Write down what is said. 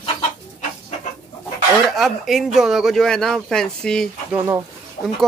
और अब इन दोनों को जो है ना फैंसी दोनों, उनको।